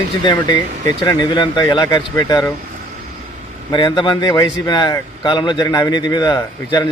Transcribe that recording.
ఏమిటి, తెచ్చిన నిధులెంత, ఎలా ఖర్చు పెట్టారు, మరి ఎంతమంది వైసీపీ కాలంలో జరిగిన అవినీతి మీద విచారణ.